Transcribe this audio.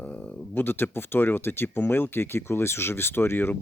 Будете повторювати ті помилки, які колись уже в історії робили.